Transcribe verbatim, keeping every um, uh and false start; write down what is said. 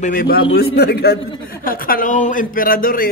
May bubbles na agad. Akala mo emperador eh.